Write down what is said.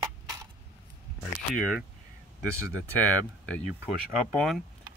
Right here, this is the tab that you push up on.